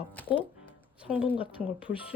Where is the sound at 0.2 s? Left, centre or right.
Centre.